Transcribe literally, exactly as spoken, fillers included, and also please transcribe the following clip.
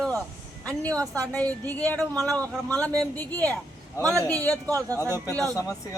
అన్నీ వస్తాయి. దిగేయడం మళ్ళీ ఒకరు, మళ్ళీ మేము దిగి మళ్ళీ దిగి ఎత్తుకోవాల్సి వస్తుంది పిల్లలు. సమస్య.